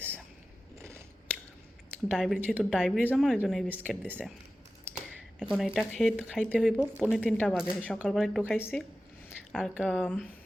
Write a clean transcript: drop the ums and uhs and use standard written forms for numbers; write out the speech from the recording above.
Diabetes, যেহেতু diabetes আমার, এই জন্য এই বিস্কিট দিছে। এখন এটা খাইতে হইব। 2:45 বাজে, সকালবেলা একটু খাইছি আর।